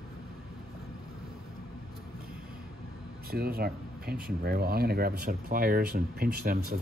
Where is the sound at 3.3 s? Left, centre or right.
Right.